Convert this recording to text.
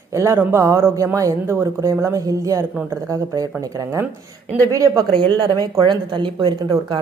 எல்லாம் ரொம்ப ஆரோக்கியமாக எந்த ஒரு குறையும் இல்லாமல் ஹெல்த்தியாக இருக்கணுன்றதுக்காக ப்ரேயர் பண்ணிக்கிறாங்க. இந்த வீடியோ பார்க்குற எல்லாருமே குழந்தை தள்ளி போயிருக்குன்ற ஒரு